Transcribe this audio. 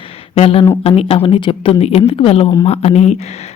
వెళ్ళను అని అవని చెప్తుంది. ఎందుకు వెళ్ళవమ్మా అని.